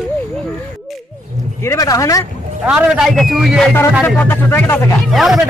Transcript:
কি রে বেটা হয় না? আরে বেটা এই দেখি ওই এই পদ্মা কোথায় গেছে? আরে বেটা।